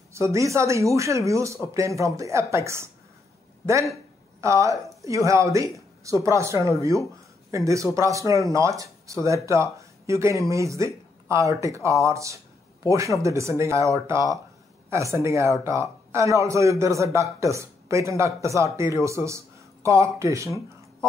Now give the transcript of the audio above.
So these are the usual views obtained from the apex. Then you have the suprasternal view in the suprasternal notch, so that you can image the aortic arch, portion of the descending aorta, ascending aorta, and also if there is a ductus, patent ductus arteriosus, coarctation,